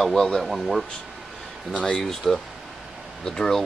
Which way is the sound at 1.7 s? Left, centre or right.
Left.